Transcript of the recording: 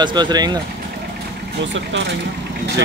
आसपास रहेगा? हो सकता रहेगा। जी।